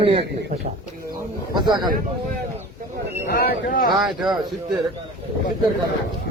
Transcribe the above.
50 ખાલી 60, 70, 70 ખાલી.